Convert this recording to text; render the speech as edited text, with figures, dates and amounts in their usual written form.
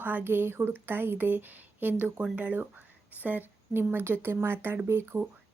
ಹಾಗೆ ಹುಡುಕ್ತಾ ಇದೆ ಎಂದುಕೊಂಡಳು. ಸರ್, ನಿಮ್ಮ ಜೊತೆ ಮಾತಾಡಬೇಕು.